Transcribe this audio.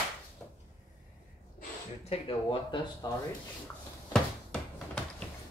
You take the water storage.